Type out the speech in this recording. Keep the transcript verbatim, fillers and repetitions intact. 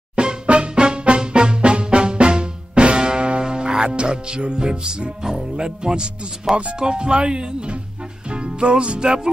I touch your lips and all at once the sparks go flying. Those devil.